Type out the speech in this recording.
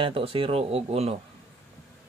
Nato 0 ug 1.